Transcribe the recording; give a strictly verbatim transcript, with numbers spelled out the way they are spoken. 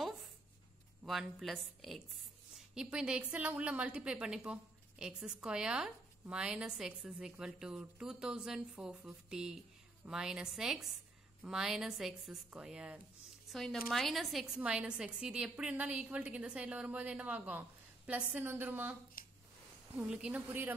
One plus X. இப்போ இந்த X எல்லாம் உள்ள மல்டிப்ளை பண்ணிப்போம். X square minus x is equal to two thousand four fifty minus x minus x square. So இந்த minus X minus X இது எப்படி இருந்தாலும் ஈக்குவல் டு இந்த சைடில் வரும்போது என்னவாகும்? ப்ளஸ்ன்னு வந்துருமா? உங்களுக்கு இன்னும் புரியுற.